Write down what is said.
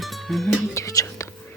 Дівчата.